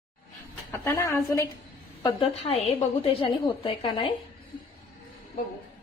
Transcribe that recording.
आता ना अजून एक पद्धत आहे, बघू त्याच्याने होतंय का नाही बघू.